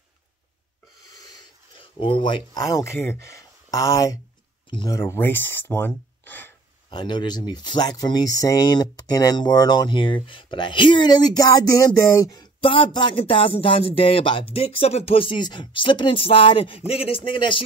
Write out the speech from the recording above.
Or white. I don't care. I'm not a racist one. I know there's gonna be flack for me saying the fucking N-word on here, but I hear it every goddamn day, 5 fucking thousand times a day about dicks up and pussies, slipping and sliding, nigga this, nigga that.